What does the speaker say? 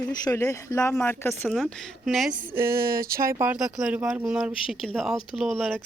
Şöyle Lav markasının Nez çay bardakları var. Bunlar bu şekilde altılı olarak.